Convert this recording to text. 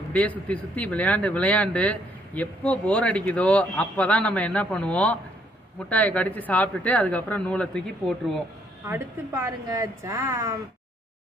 அப்படியே சுற்றி சுற்றி விளையாண்டு விளையாண்டு எப்போ போர் அடிக்குதோ அப்போ தான் நம்ம என்ன பண்ணுவோம், முட்டாயை கடிச்சு சாப்பிட்டுட்டு அதுக்கப்புறம் நூலை தூக்கி போட்டுருவோம். அடுத்து பாருங்க ஜாம்.